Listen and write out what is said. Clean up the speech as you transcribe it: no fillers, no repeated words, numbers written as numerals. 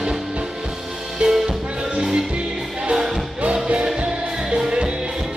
Pero chiquitita, yo te.